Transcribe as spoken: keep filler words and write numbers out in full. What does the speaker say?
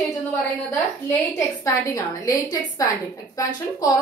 എന്ന് പറയുന്നത് late expanding ആണ്. Late expanding, expansion.